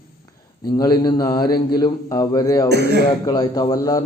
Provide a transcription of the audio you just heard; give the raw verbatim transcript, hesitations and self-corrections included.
നിങ്ങളിൽ നിന്ന് ആരെങ്കിലും അവരെ ഔലിയാക്കളായി, തവല്ല.